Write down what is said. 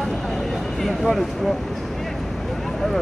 Emitwalo 100.